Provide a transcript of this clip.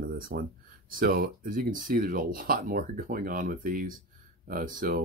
This one. So as you can see, there's a lot more going on with these. So.